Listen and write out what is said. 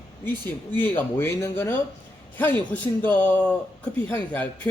위에가 모여 있는 거는 향이 훨씬 더 커피 향이 잘.